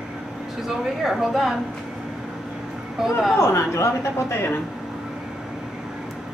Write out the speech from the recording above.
She's over here. Hold on. Hold on. Buono, Angelo, avete potere.